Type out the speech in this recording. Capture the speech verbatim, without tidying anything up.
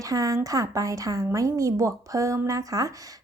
ทางค่ะ ปลายทางไม่มีบวกเพิ่มนะคะ